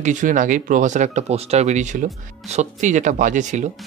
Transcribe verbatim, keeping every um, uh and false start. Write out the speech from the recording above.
কিছুদিন আগেই প্রভাসের একটা পোস্টার বেরিয়েছিল, সত্যিই যেটা বাজে ছিল।